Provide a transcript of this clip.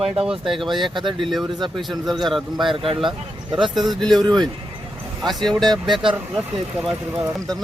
वाईट अवस्था आहे की बा एखादा डिलिव्हरीचा पेशंट जर घरातून बाहेर काढला तर रस्त्यातच डिलिव्हरी होईल, असे एवढ्या बेकार रस्ते आहेत का बासरी भागात. नंतर.